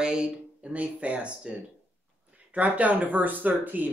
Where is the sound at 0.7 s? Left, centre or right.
Right.